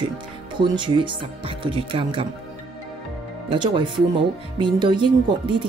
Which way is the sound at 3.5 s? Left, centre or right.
Centre.